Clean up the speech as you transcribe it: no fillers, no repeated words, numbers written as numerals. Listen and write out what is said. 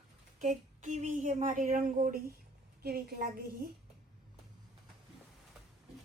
કે કેવી હે મારી રંગોળી, કેવીક લાગે હી.